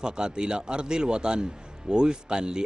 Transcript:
فقط إلى أرض الوطن، ووفقا.